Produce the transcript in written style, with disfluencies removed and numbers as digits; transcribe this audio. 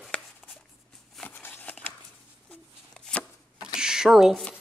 Cheryl.